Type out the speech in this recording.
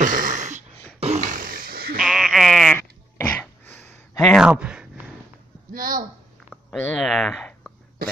Help! No.